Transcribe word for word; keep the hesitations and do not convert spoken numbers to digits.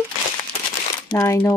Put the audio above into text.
Nine.